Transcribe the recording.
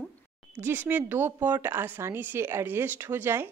जिसमें दो पॉट आसानी से एडजस्ट हो जाए।